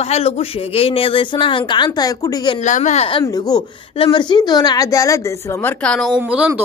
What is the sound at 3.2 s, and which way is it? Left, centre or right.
Speech, left.